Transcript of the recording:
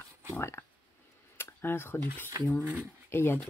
Voilà. Introduction. Et il y a